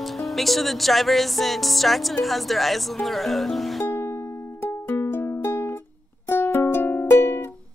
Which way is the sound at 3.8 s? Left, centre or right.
Left.